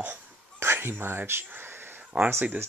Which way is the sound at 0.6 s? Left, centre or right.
Right.